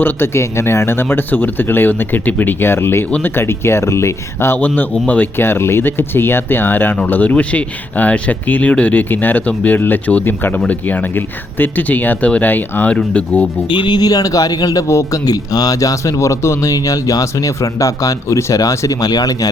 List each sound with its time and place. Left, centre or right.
0.0 s speech: left
4.5 s speech: left
5.4 s speech: left
12.9 s speech: left
14.0 s a man's voice: left
14.8 s speech: left
15.2 s speech: left